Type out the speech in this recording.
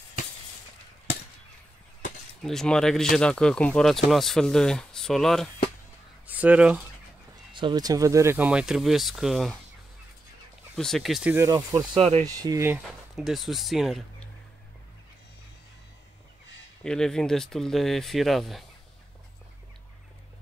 Deci mare grijă dacă cumpărați un astfel de solar, seră, să aveți în vedere că mai trebuiesc puse chestii de ranforsare și de susținere. Ele vin destul de firave.